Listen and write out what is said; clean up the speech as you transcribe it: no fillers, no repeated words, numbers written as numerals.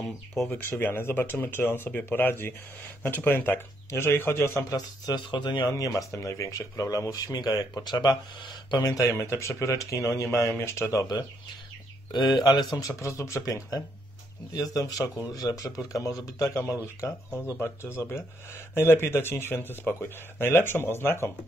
Powykrzywiane. Zobaczymy, czy on sobie poradzi. Znaczy powiem tak, jeżeli chodzi o sam proces chodzenia, on nie ma z tym największych problemów. Śmiga jak potrzeba. Pamiętajmy, te przepióreczki no nie mają jeszcze doby, ale są po prostu przepiękne. Jestem w szoku, że przepiórka może być taka maluśka. O, zobaczcie sobie. Najlepiej dać im święty spokój. Najlepszą oznaką